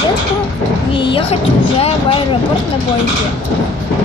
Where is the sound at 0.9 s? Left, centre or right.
Left.